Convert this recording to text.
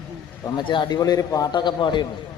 അമ്മച്ചി അടിപൊളി ഒരു പാട്ടൊക്കെ പാടിയിട്ടുണ്ട്.